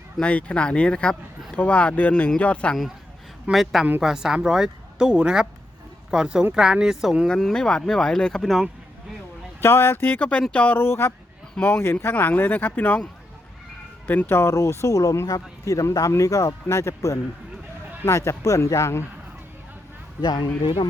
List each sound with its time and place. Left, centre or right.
0.2 s speech: centre
3.5 s a woman's voice: centre
7.3 s speech: centre
9.6 s speech: left
10.8 s speech: left
14.1 s speech: left
20.2 s speech: left